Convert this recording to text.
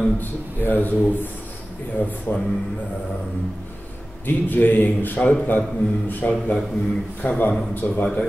Eher so eher von DJing, Schallplatten, Covern und so weiter.